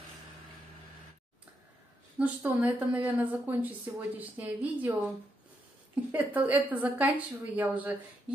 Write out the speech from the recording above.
Ну что, на этом, наверное, закончу сегодняшнее видео. Это заканчиваю я уже.